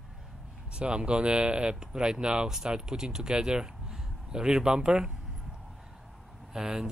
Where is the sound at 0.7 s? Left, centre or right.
Right.